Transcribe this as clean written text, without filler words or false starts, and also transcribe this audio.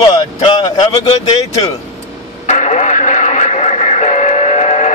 But have a good day too.